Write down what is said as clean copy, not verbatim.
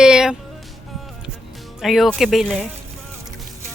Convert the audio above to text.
Are you okay, Bailey?